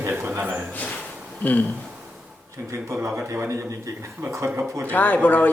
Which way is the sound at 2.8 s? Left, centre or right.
Right.